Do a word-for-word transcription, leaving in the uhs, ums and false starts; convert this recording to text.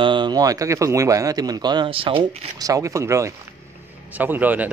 À, ngoài các cái phần nguyên bản thì mình có sáu sáu cái phần rời, sáu phần rời này.